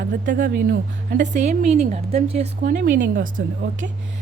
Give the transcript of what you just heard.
జాగ్రత్తగా విను అంటే సేమ్ మీనింగ్, అర్థం చేసుకొని మీనింగ్ వస్తుంది. ఓకే.